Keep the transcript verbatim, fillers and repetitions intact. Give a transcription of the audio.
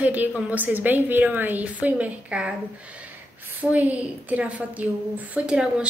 Como vocês bem viram aí, fui ao mercado, fui tirar foto de ovo, fui tirar algumas